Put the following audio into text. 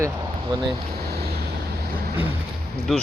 Вони дуже.